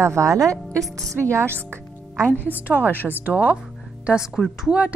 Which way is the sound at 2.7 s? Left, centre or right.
Right.